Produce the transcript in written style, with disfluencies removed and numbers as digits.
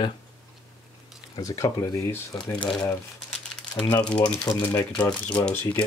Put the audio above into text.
There's a couple of these. I think I have another one from the Megadrive as well, so you get